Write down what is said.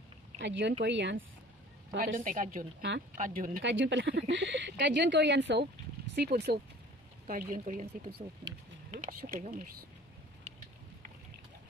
Ajun Koreans. Cajun tay Cajun. Ha? Cajun. Cajun pala. Cajun Korean soap. Seafood soap. Cajun Korean seafood soap. Super yummers.